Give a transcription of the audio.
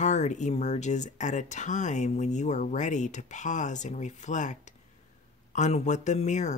Card emerges at a time when you are ready to pause and reflect on what the mirror.